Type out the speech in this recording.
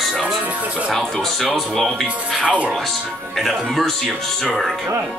Cells. Without those cells, we'll all be powerless and at the mercy of Zurg.